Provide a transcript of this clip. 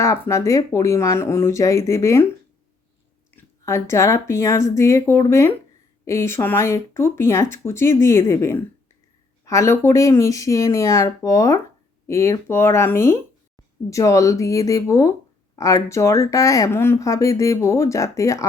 আপনাদের পরিমাণ অনুযায়ী দেবেন। আর যারা পেঁয়াজ দিয়ে করবেন এই সময় একটু পেঁয়াজ কুচি দিয়ে দেবেন। ভালো করে মিশিয়ে নেওয়ার পর এরপর আমি জল দিয়ে দেব। আর জলটা এমনভাবে দেব যাতে